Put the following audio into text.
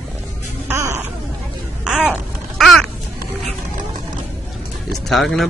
Is talking.